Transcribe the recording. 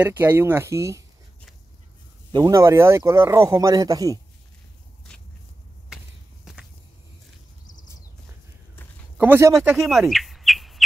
Que hay un ají de una variedad de color rojo, Mari, este ají. ¿Cómo se llama este ají, Mari?